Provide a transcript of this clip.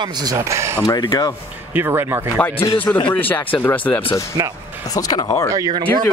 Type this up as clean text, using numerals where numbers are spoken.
Thomas is up. I'm ready to go. You have a red mark on your face. All right, do this with a British accent the rest of the episode. No. That sounds kind of hard. All right, you're going to warm